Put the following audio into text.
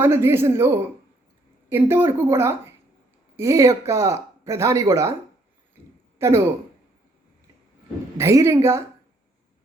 మన దేశంలో ఇంతవరకు కూడా ఏ యొక్క ప్రధాని కూడా తను ధైర్యంగా.